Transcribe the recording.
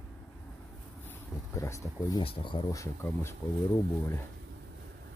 Тут как раз такое место хорошее, камыш повырубывали.